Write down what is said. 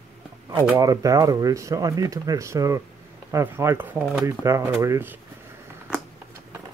A lot of batteries, so I need to make sure I have high quality batteries.